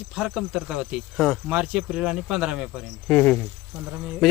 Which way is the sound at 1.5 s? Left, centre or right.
Centre.